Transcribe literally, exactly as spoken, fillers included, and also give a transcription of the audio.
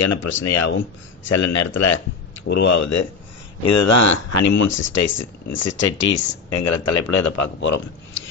பிரச்சனையாகவும் சில நேரத்தில் உருவாகுது. இதுதான் ஹனிமூன் சிஸ்டைஸ் சிஸ்டைட்டிஸ் என்கிற தலைப்பில் இதை பார்க்க போகிறோம்.